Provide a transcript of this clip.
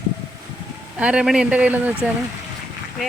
ആ രമണി എന്റെ കയ്യിലെന്ന് വെച്ചാണ്.